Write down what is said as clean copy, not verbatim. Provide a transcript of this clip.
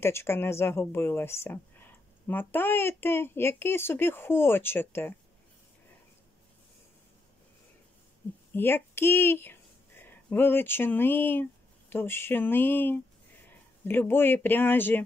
Ниточка не загубилася. Мотаєте, який собі хочете. Який величини, товщини, любої пряжі.